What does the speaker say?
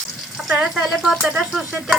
আপনারা চাইলে ভর্তাটা সর্ষের তেল।